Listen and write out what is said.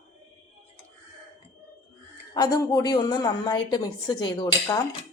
അതും കൂടി ഒന്ന് നന്നായിട്ട് മിക്സ് ചെയ്ത് കൊടുക്കാം.